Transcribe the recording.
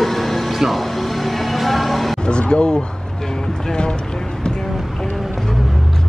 It's not. Let's go.